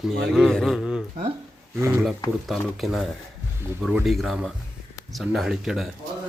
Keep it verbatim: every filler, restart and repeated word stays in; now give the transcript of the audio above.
ಆತ್ಮೀಯ ಗೆಳೆಯರೇ, ಕಮಲಾಪುರ ತಾಲೂಕಿನ ಗುಬ್ಬರವಾಡಿ ಗ್ರಾಮ, ಸಣ್ಣ ಹಳ್ಳಿಖೇಡ.